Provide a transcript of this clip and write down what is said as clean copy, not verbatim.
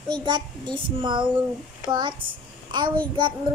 We got these small pots and we got